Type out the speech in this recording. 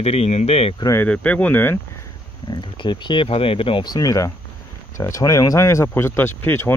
애들이 있는데 그런 애들 빼고는 그렇게 피해 받은 애들은 없습니다. 자, 전에 영상에서 보셨다시피.